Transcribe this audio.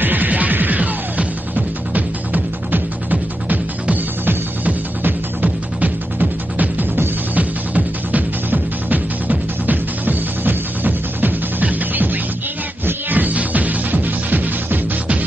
(no speech)